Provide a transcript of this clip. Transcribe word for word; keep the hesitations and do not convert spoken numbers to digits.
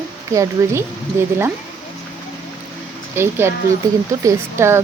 Cadbury দিয়ে দিলাম। এই ক্যাডবেরিতে কিন্তু টেস্টটা।